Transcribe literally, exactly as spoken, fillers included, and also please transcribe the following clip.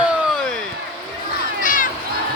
Oy!